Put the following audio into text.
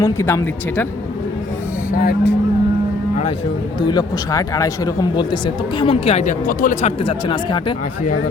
কেমন কি দাম দিচ্ছে এটার? 60, 250। 2 লক্ষ 60, 250 এরকম বলতেছে। তো কেমন কি আইডিয়া, কত হলে ছাড়তে যাচ্ছেন আজকে হাটে? 80,000।